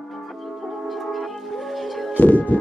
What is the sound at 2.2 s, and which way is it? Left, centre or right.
Music, left.